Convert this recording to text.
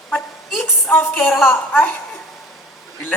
Peaks of Kerala. ഇല്ല.